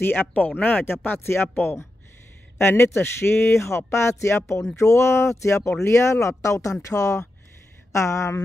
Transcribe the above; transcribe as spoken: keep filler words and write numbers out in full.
Apple nè cho ba chỉ Apple à nè chỉ họ ba chỉ Apple chúa chỉ Apple lia là tàu thằng cho à.